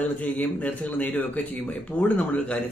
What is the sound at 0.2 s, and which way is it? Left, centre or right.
A man's voice, left.